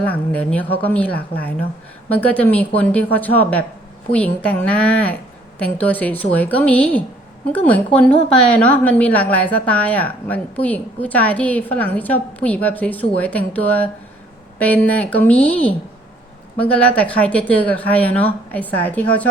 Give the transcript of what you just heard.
รั่งเดี๋ยวนี้เขาก็มีหลากหลายเนาะมันก็จะมีคนที่เขาชอบแบบผู้หญิงแต่งหน้า แต่งตัวสวยๆก็มี มันก็เหมือนคนทั่วไปเนาะมันมีหลากหลายสไตล์อ่ะมันผู้หญิงผู้ชายที่ฝรั่งที่ชอบผู้หญิงแบบสวยๆแต่งตัว เป็นน่ะก็มี มันก็แล้วแต่ใครจะเจอกับใครอะเนาะไอ้สายที่เขาชอบ